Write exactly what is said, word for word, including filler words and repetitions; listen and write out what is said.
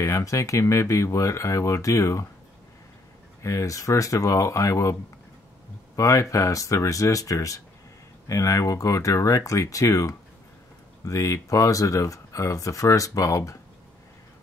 I'm thinking maybe what I will do is, first of all, I will bypass the resistors and I will go directly to the positive of the first bulb.